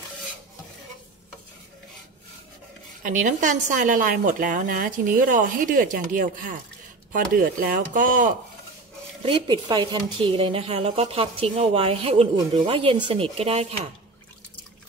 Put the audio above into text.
อันนี้น้ำตาลทรายละลายหมดแล้วนะทีนี้รอให้เดือดอย่างเดียวค่ะพอเดือดแล้วก็ รีบปิดไฟทันทีเลยนะคะแล้วก็พักทิ้งเอาไว้ให้อุ่นๆหรือว่าเย็นสนิทก็ได้ค่ะ